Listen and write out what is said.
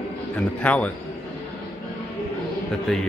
And the pallet that the